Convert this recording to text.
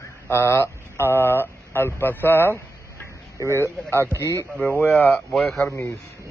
Al pasar, aquí me voy a dejar mis.